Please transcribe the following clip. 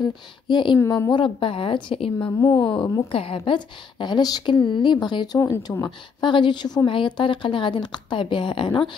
يا اما مربعات يا اما مكعبات على الشكل اللي بغيتو نتوما. فغادي تشوفوا معايا الطريقة اللي غادي نقطع بها أنا.